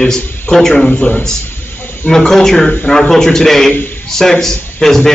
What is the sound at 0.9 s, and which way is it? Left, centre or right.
Speech, left.